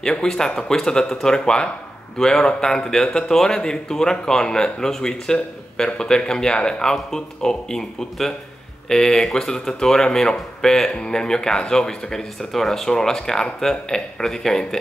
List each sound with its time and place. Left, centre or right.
0.0 s speech: centre